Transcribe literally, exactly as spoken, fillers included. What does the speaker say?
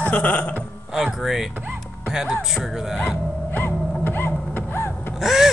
Oh, great. I had to trigger that.